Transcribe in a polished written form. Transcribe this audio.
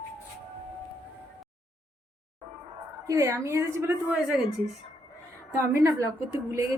কি রে, আমি এসেছি বলে তুই এসে গেছিস? তো আমি না ব্লগ করতে ভুলে গেছি।